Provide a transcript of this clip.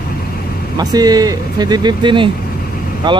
Masih 50-50 nih. Kalau